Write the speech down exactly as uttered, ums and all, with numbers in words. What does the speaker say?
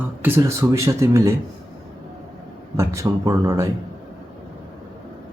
কিছুটা ছবির সাথে মিলে, বাট সম্পূর্ণটাই।